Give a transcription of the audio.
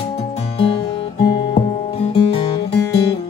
(no speech)